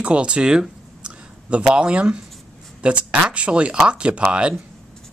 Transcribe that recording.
Equal to the volume that's actually occupied.